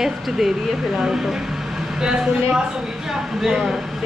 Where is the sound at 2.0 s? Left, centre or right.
Right.